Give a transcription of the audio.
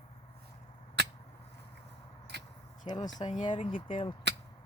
Kelirsen yarın gidelim.